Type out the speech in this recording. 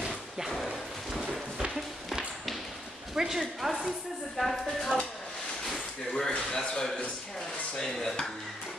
Yeah. Richard, Aussie says that that's the color. Okay, that's why I was just saying that the.